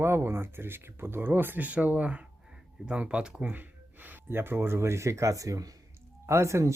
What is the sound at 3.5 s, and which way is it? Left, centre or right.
Speech, right.